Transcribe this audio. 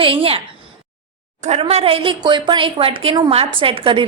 અહીંયા ઘરમાં રહેલી કોઈ પણ એક વાટકીનું માપ સેટ કરી.